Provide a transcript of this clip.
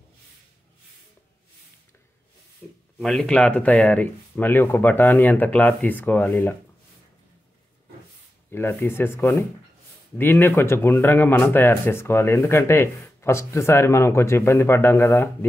మళ్ళీ క్లాత్ తయారీ. మళ్ళీ ఒక బఠానీ అంత క్లాత్ తీసుకోవాలి. ఇలా ఇలా తీసేసుకొని దీన్నే కొంచెం గుండ్రంగా మనం తయారు చేసుకోవాలి. ఎందుకంటే ఫస్ట్ సారి మనం కొంచెం ఇబ్బంది పడ్డాం కదా.